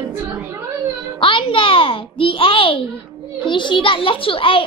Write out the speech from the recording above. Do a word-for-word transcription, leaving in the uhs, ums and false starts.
I'm there. The A. Can you see that letter A?